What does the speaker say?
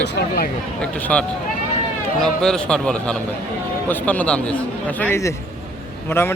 Short লাগে। একটু short, 90-এর short বলে সালাম ভাই, 55 দাম দিয়েছে। দর্শক, এই যে মোটামুটি।